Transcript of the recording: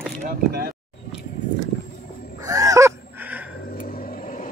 You have the bad.